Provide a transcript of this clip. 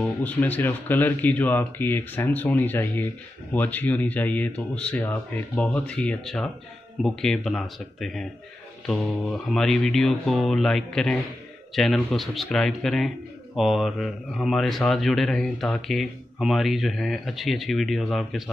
उसमें सिर्फ कलर की जो आपकी एक सेंस होनी चाहिए वो अच्छी होनी चाहिए, तो उससे आप एक बहुत ही अच्छा बुके बना सकते हैं। तो हमारी वीडियो को लाइक करें, चैनल को सब्सक्राइब करें और हमारे साथ जुड़े रहें ताकि हमारी जो है अच्छी अच्छी वीडियोस आपके साथ।